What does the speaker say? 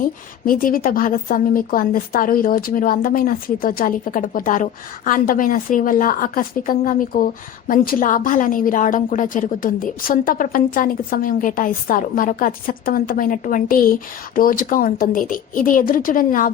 మీ జీవిత భాగస్వామి మీకు అందిస్తారు. ఈ రోజు మీరు అందమైన స్త్రీతో జాలీగా గడుపుతారు. ఆ అందమైన స్త్రీ వల్ల ఆకస్మికంగా మీకు మంచి లాభాలు అనేవి రావడం కూడా జరుగుతుంది. సొంత ప్రపంచానికి సమయం కేటాయిస్తారు. మరొక అతిశక్తివంతమైనటువంటి రోజుగా ఉంటుంది ఇది. ఇది ఎదురు చూడని లాభ.